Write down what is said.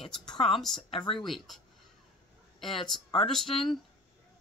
It's prompts every week. It's Artisan.